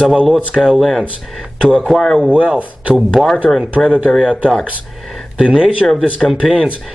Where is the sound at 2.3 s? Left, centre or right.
Right.